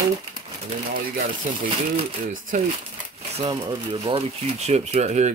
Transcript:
And then all you got to simply do is take some of your barbecue chips right here.